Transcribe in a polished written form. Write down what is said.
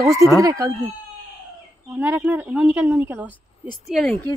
होस्, त्यतिकै राख अलिकति। नराख्न, ननिकाल ननिकाल, होस्। यस्तो के।